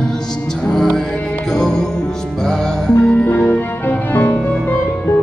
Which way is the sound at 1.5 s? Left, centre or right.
Centre.